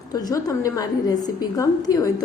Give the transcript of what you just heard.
તો જો તમને મારી રેસીપી ગમતી હોય તો